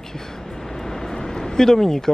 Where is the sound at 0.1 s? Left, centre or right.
Centre.